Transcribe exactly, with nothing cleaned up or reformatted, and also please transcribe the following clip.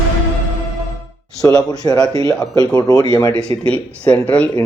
सोलापूर शहरातील Akkalkot road M I D सीतील central.